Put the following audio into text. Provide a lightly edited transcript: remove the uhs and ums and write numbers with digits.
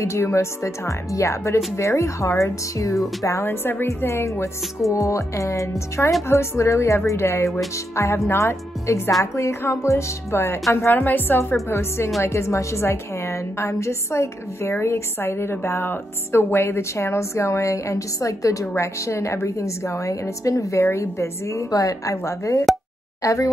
Do most of the time. Yeah, but it's very hard to balance everything with school and trying to post literally every day, which I have not exactly accomplished, but I'm proud of myself for posting like as much as I can. I'm just like very excited about the way the channel's going and just like the direction everything's going, and it's been very busy, but I love it. Everyone